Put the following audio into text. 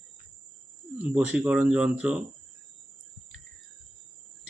বশীকরণ যন্ত্র।